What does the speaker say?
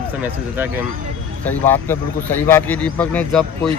से महसूस होता है कि हम सही बात है, बिल्कुल सही बात की दीपक ने। जब कोई।